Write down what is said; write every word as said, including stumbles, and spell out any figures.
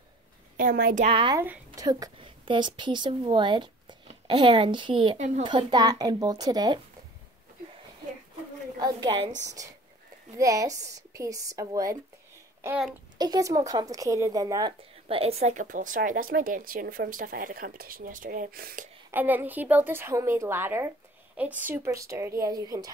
And my dad took this piece of wood and he put that and bolted it against this piece of wood. And it gets more complicated than that, but it's like a pole. Sorry, that's my dance uniform stuff. I had a competition yesterday. And then he built this homemade ladder. It's super sturdy, as you can tell.